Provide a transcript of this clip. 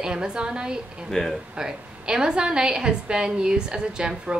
Amazonite? Yeah. Alright. Amazonite has been used as a gem for